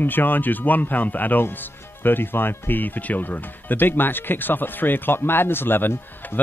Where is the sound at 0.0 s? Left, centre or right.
Left.